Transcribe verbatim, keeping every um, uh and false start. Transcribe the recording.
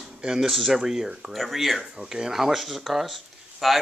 And this is every year, correct? Every year. Okay, and how much does it cost? Five.